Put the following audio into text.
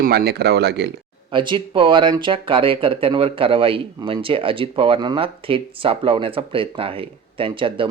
मान्य करावं लागेल. अजित पवारांच्या कार्यकर्त्यांवर कारवाई म्हणजे अजित पवारांना थेट चाप लावण्याचा प्रयत्न आहे. त्यांच्या दम.